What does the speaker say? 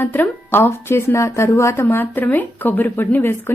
మాత్రం ఆఫ్ చేసిన తరువాత మాత్రమే కొబ్బరి పొడిని వేసుకుని.